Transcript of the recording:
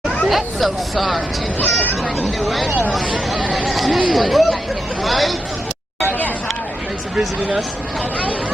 That's so soft. Thanks for visiting us.